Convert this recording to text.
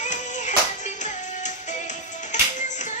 Happy birthday.